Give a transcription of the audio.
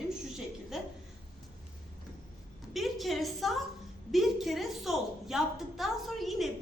Şu şekilde. Bir kere sağ, bir kere sol yaptıktan sonra yine.